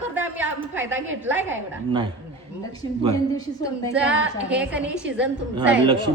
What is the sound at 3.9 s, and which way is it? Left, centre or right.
A woman's voice, centre.